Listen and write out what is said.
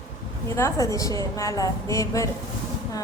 இதுதான் சதீஷ் மேலே தேவர்.